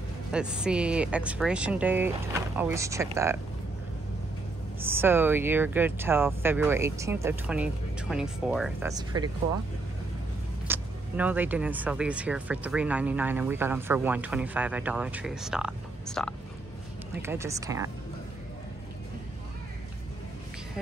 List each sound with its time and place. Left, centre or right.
0.3 s speech: centre
4.7 s speech: centre
10.7 s speech: centre